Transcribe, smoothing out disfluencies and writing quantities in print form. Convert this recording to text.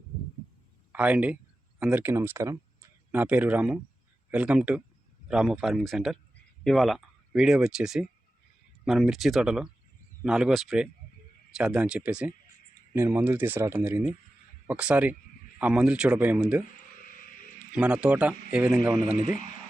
Hi అండి, అందరికీ నమస్కారం. నా పేరు Ramu. Welcome to Ramu farming centre. ఇవాళ వీడియో వచ్చేసి మన మిర్చి తోటలో నాలుగో స్ప్రే చేద్దామని చెప్పేసి నేను మందులు తీసుకురావటం జరిగింది. ఒకసారి ఆ మందులు చూడబోయే ముందు మన తోట ఏ విధంగా ఉన్నదనేది.